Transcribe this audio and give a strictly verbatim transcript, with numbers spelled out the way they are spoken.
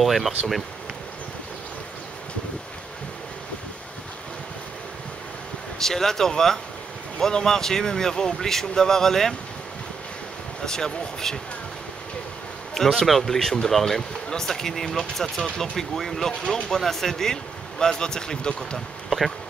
אה, מחסומים? שאלה טובה. בוא נאמר שאם הם יבואו בלי שום דבר עליהם, אז שיעברו חופשי. מה זאת אומרת בלי שום דבר עליהם? לא סכינים, לא פצצות, לא פיגועים, לא כלום. בוא נעשה דיל, ואז לא צריך לבדוק אותם. אוקיי.